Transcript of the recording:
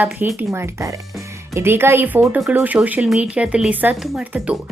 ಭೇಟಿ ಮಾಡಿದ್ದಾರೆ. ಇದೀಗ ಈ ಫೋಟೋಗಳು ಸೋಷಿಯಲ್ ಮೀಡಿಯಾದಲ್ಲಿ ಸದ್ದು ಮಾಡ್ತಿದ್ದು.